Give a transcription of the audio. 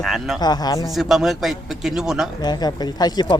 หารเนาะ ค่าอาหาร ซื้อปลาหมึกไปกินอยู่พุ่นเนาะ แม่นครับ ก็สิถ่ายคลิปพร้อม